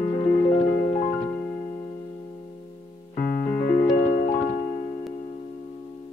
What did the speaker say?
(no speech)